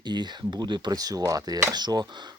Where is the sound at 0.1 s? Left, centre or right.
Right.